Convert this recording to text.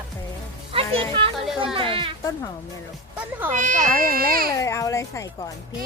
อะไร เขาเรียกว่า ต้นหอมไงลูก ต้นหอมกับ เอาอย่างแรกเลยเอาอะไรใส่ก่อนพริก